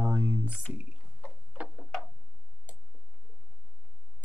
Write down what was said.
9C.